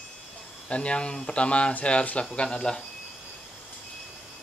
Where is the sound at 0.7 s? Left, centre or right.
Left.